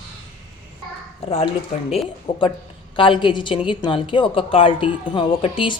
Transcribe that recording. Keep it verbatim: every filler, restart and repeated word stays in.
రాళ్ళు పండి ఒక కాల్ కేజీ శనగిత్తనాలకి ఒక కాల్ టీ ఒక టీ.